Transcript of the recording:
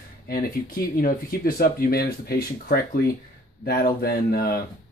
And if you keep this up, you manage the patient correctly, that'll then